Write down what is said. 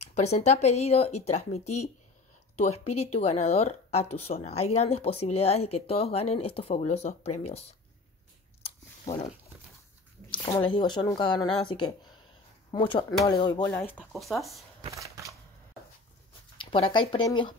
Presenta pedido y transmití tu espíritu ganador a tu zona. Hay grandes posibilidades de que todos ganen estos fabulosos premios. Bueno, como les digo, yo nunca gano nada, así que mucho no le doy bola a estas cosas. Por acá hay premios.